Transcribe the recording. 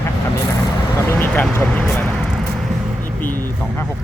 ฮะคันนี้นะครับจะไม่มีการชนไม่มีอะไรนะ นี่ปี